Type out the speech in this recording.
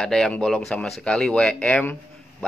Ada yang bolong sama sekali. WM.